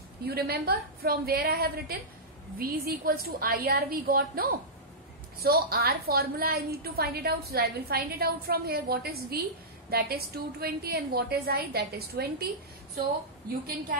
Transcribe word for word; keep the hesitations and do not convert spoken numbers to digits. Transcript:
You remember from where I have written V is equals to I R we got, no? So R formula I need to find it out. So I will find it out from here. What is V? That is two twenty, and what is I? That is twenty. So you can